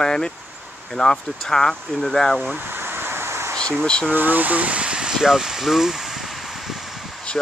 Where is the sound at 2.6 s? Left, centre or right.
Right.